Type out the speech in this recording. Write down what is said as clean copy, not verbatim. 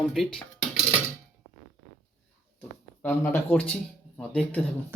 Complete. তো রান্নাটা করছি, আপনারা দেখতে থাকুন।